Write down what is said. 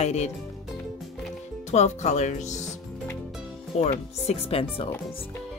12 colors or 6 pencils.